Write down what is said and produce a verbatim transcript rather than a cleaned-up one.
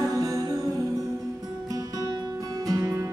Letter.